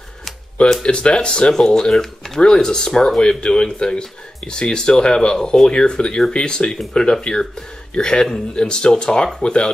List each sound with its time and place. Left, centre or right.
0.8 s speech: left